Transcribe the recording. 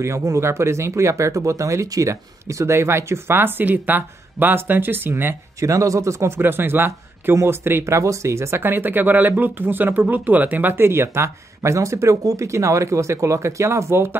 Em algum lugar, por exemplo, e aperta o botão, ele tira. Isso daí vai te facilitar bastante sim, né? Tirando as outras configurações lá que eu mostrei pra vocês. Essa caneta aqui agora ela é Bluetooth, funciona por Bluetooth, ela tem bateria, tá? Mas não se preocupe que na hora que você coloca aqui, ela volta.